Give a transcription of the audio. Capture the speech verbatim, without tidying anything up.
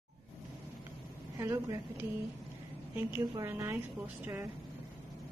Hello Graffiti, thank you for a nice poster.